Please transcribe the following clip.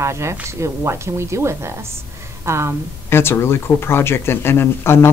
Project. What can we do with this? That's a really cool project, and another.